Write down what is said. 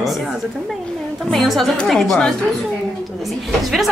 Ansiosa também, né? Eu também ansiosa por ter aqui de nós duas juntos. Assim. Vocês viram essa